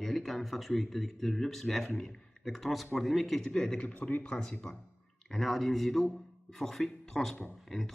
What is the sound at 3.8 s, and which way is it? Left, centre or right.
Speech, left.